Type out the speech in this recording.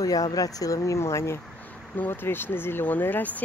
Я обратила внимание. Ну вот вечно зеленые растения.